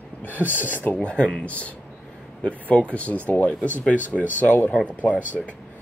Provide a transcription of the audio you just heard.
This is the lens that focuses the light. This is basically a solid hunk of plastic.